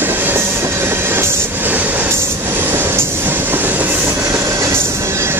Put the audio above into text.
(no speech)